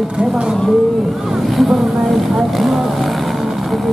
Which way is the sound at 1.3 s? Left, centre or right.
Centre.